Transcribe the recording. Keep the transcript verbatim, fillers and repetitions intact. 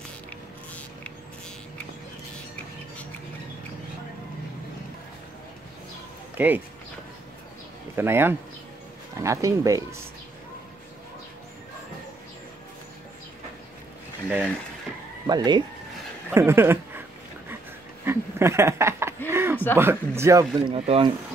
Okay. Ito na yan. Ang ating base. And then, bali. Back job ni ato ang.